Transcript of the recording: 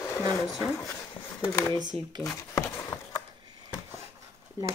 No lo sé. Yo voy a decir que la